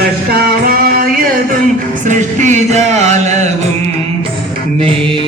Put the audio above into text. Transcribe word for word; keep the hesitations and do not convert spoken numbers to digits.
സ്രഷ്ടാവായതും സൃഷ്ടിജാലവും നീ.